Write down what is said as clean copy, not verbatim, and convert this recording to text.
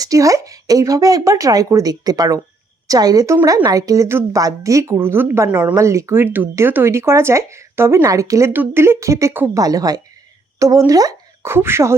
হয়। এইভাবে একবার ট্রাই করে দেখতে পারো। চাইলে তোমরা নারকেলের দুধ বাদ দিয়ে গুঁড়ো দুধ বা নর্মাল লিকুইড দুধ দিয়েও তৈরি করা যায়, তবে নারকেলের দুধ দিলে খেতে খুব ভালো হয়। তো বন্ধুরা, খুব সহজ।